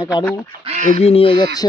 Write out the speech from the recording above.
আরও এগিয়ে নিয়ে যাচ্ছে।